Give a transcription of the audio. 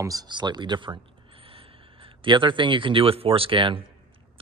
Slightly different. The other thing you can do with FORScan